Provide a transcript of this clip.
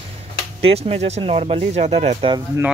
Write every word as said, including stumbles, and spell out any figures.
Test में जैसे normally ज़्यादा रहता है।